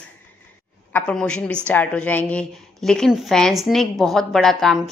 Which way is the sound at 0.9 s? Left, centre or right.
Centre.